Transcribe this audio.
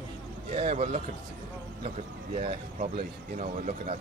Yeah, well, look at, yeah, probably, you know, we're looking at.